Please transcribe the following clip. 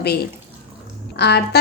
আর।